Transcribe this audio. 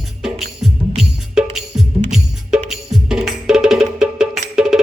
(no speech)